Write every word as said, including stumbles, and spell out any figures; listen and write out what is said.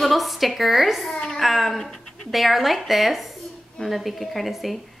Little stickers. Um, they are like this. I don't know if you could kind of see.